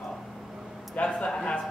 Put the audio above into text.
That's the aspect.